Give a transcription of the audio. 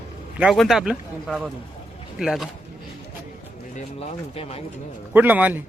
गाव कोणतं आपलं? कुठलं आता? मीडियमला अजून काही मागितलं नाही. कुठला माल आहे?